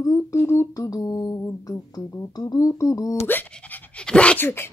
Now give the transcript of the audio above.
Patrick!